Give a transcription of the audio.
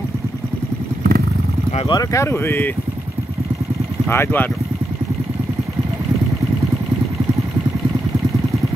Agora eu quero ver. Vai, Eduardo.